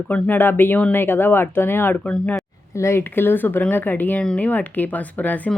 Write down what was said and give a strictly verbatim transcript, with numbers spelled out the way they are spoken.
ఆడుకుంటున్నాడు. ఆ బియ్యం ఉన్నాయి కదా, వాటితోనే ఆడుకుంటున్నాడు. ఇలా ఇటుకలు శుభ్రంగా కడిగండి, వాటికి పసుపు రాసి.